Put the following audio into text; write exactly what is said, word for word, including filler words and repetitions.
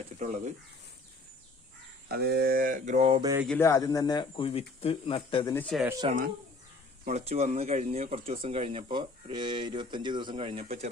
വെച്ചിട്ടുള്ളത്. അത് ഗ്രോ ബാഗിൽ ആദ്യം തന്നെ വിത്ത് നട്ടതിന് ശേഷമാണ് മുളച്ച് വന്ന് കഴിഞ്ഞ് കുറച്ച് ദിവസം കഴിഞ്ഞപ്പോൾ, ഒരു ഇരുപത്തഞ്ച് ദിവസം കഴിഞ്ഞപ്പോൾ.